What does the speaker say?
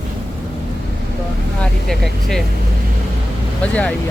તો આ રીતે કંઈક છે, મજા આવી.